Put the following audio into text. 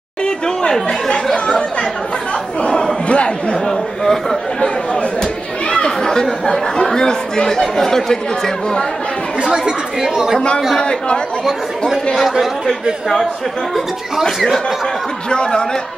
What are you doing? Black people. We're gonna steal it. Start taking the table. We should like take the table. Like, her mom be like, oh, okay. Take this couch. Take the couch. Put Gerald on it.